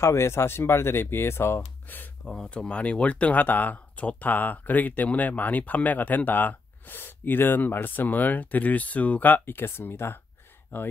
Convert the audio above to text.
타 회사 신발들에 비해서 좀 많이 월등하다, 좋다, 그러기 때문에 많이 판매가 된다, 이런 말씀을 드릴 수가 있겠습니다.